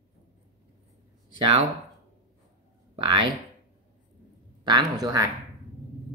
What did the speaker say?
6 7 8 con số 2.